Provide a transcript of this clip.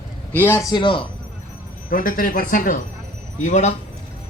పిఆర్సీలో 23% ఇవ్వడం.